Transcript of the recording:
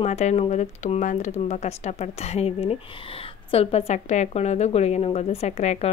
ಮಾತ್ರೆ ನುಂಗೋದಕ್ಕೆ ತುಂಬ ಅಂದರೆ ತುಂಬ ಕಷ್ಟಪಡ್ತಾ ಇದ್ದೀನಿ. ಸ್ವಲ್ಪ ಸಕ್ಕರೆ ಹಾಕ್ಕೊಳೋದು, ಗುಳಿಗೆ ನುಂಗೋದು, ಸಕ್ಕರೆ.